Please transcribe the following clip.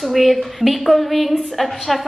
With Bicol wings at saka